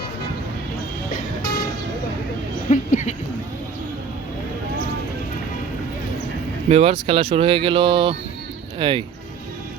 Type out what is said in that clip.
Viewers, খেলা শুরু হয়ে গেল। এই।